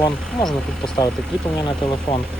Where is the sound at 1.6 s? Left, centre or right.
Centre.